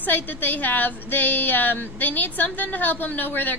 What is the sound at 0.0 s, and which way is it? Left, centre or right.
Speech, left.